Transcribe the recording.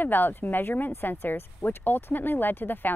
Developed measurement sensors, which ultimately led to the founding.